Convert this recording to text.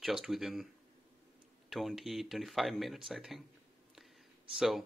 just within 20-25 minutes, I think. So